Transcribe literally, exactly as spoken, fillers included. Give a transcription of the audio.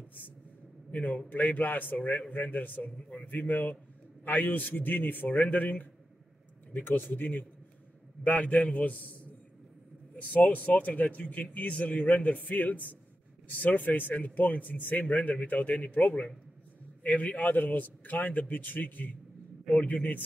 You know, Playblast or re- renders on, on Vimeo. I use Houdini for rendering because Houdini back then was so software that you can easily render fields, surface and points in same render without any problem. Every other was kind of bit tricky, or you need